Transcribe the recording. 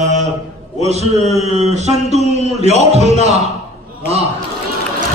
我是山东聊城的啊。